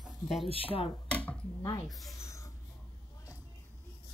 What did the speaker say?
Very sharp knife.